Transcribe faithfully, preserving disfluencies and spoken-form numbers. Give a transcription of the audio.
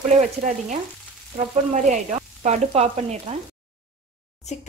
வச்சிடாதீங்க, ரப்பர் மாதிரி ஆகிடும். இப்போ அடுப்பு ஆஃப் பண்ணிடுறேன். சிக்கன்.